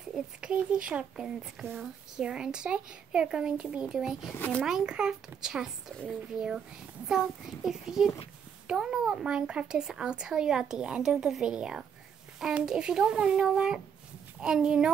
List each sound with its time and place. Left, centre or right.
0.1 s a child's voice: centre
4.3 s a child's voice: left
4.6 s a child's voice: centre
7.1 s a child's voice: centre